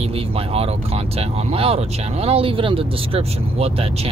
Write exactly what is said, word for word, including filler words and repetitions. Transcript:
Leave my auto content on my auto channel, and I'll leave it in the description what that channel.